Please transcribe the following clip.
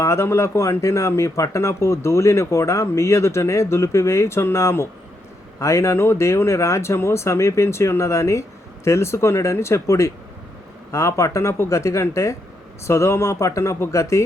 పాదములకు అంటిన మీ పట్టణపు ధూళిని కూడా మీ ఎదుటనే దులిపివేయుచున్నాము. అయినను దేవుని రాజ్యము సమీపించి ఉన్నదని తెలుసుకొనుడని చెప్పుడి. ఆ పట్టణపు గతి కంటే సొదొమ పట్టణపు గతి.